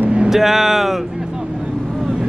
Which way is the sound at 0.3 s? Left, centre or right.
Centre.